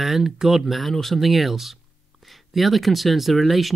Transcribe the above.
Man, Godman, or something else. The other concerns the relationship.